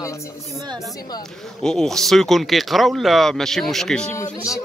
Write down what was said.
وخصو يكون كيقرا ولا ماشي مشكل؟